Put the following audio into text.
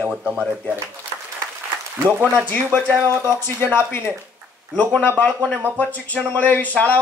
હોત તમારે અત્યારે. લોકોના જીવ બચાવ્યા હોત ઓક્સિજન આપીને, લોકોના બાળકોને મફત શિક્ષણ મળે એવી શાળા.